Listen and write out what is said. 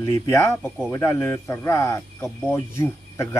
လံာ်ပျၢ် ပကိးဝဲဒၣ်လၢသရၣ်ကဘီယူၤတဂ